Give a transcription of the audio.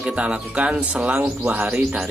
Kita lakukan selang 2 hari dari